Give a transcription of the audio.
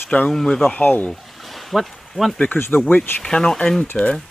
Stone with a hole. What? One? Because the witch cannot enter.